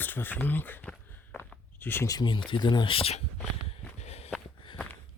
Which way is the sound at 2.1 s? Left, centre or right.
Left.